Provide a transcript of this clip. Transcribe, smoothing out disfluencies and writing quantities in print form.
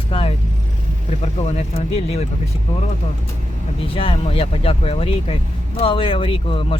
Пропускають. Припаркований автомобіль, лівий показчик повороту. Об'їжджаємо, я подякую аварійкою. Ну а ви аварійку можете.